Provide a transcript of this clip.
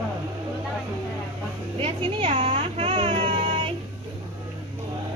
Lihat sini ya. Hai.